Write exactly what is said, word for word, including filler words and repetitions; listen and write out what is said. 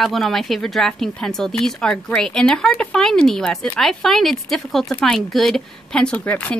Have one on my favorite drafting pencil. These are great, and they're hard to find in the U S. I find it's difficult to find good pencil grips in